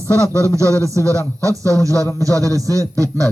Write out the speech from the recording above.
İnsan hakları mücadelesi veren hak savunucuların mücadelesi bitmez.